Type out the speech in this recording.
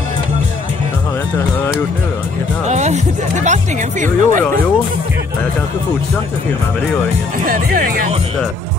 Jaha, vänta, vad har jag gjort nu då? Inte alls. Ja, det vart ingen film. Jo, jo, jo, jo. Jag kanske fortsatte filma, men det gör ingenting. Det gör inget. Där.